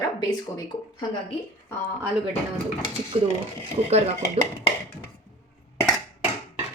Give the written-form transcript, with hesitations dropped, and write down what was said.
ಬೇಯಿಸ್ಕೋಬೇಕು. ಹಾಗಾಗಿ ಆಲೂಗಡ್ಡೆನ ಒಂದು ಚಿಕ್ಕದು ಕುಕ್ಕರ್ಗೆ ಹಾಕ್ಕೊಂಡು.